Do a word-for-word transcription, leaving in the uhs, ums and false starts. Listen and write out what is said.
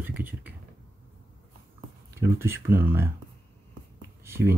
수 있겠죠, 이렇게. 루트 십분의 얼마야? 십이.